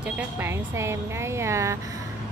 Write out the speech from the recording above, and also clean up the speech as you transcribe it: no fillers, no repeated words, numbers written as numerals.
Cho các bạn xem cái.